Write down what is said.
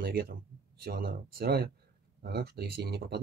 ветром, все она сырая, ага, что древесине не пропадает.